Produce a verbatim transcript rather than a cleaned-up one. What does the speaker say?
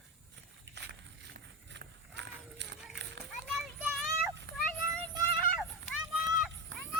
มาเร็วเร็วมาเร็วเร็วมาเร็ว